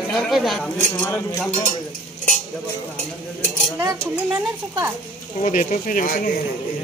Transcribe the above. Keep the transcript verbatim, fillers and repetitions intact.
घर पे जा। खुली लेने चुका। तो वो देते थे जब।